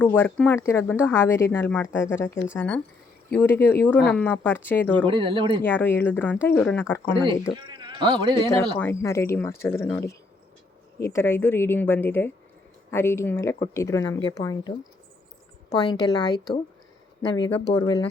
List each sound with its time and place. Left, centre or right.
0.0 s speech: centre
5.0 s speech: right
5.6 s speech: centre
7.5 s speech: centre
8.8 s speech: centre
11.0 s speech: centre
15.7 s speech: centre